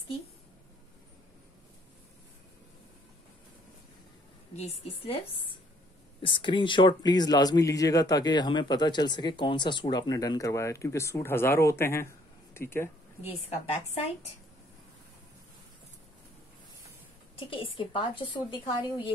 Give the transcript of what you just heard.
ये इसकी sleeves. Screenshot please लाजमी लीजिएगा ताकि हमें पता चल सके कौन सा सूट आपने डन करवाया है, क्योंकि सूट हजारों होते हैं। ठीक है, ये इसका बैक साइड। ठीक है, इसके बाद जो सूट दिखा रही हूँ ये।